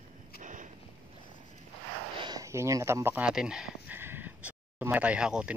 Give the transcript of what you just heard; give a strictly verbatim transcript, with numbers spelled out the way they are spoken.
Yan yung natambak natin. So, tayo hakutin.